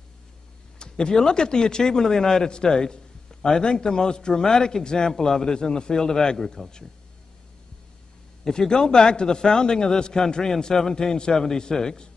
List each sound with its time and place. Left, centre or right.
0.7 s speech: left
8.5 s speech: centre